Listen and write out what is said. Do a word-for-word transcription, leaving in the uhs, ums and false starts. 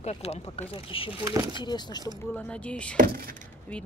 Как вам показать еще более интересно, чтобы было, надеюсь, видно.